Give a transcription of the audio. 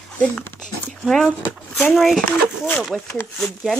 The Generation 4, which is the